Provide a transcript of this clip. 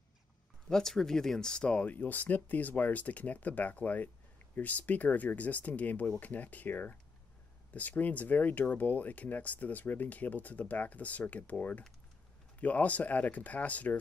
Let's review the install. You'll snip these wires to connect the backlight. Your speaker of your existing Game Boy will connect here. The screen's very durable. It connects to this ribbon cable to the back of the circuit board. You'll also add a capacitor.